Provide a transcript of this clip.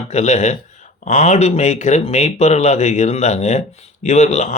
நாட்களில் ஆடு மேய்க்கிற மேய்ப்பர்களாக இருந்தாங்க. இவர்கள்.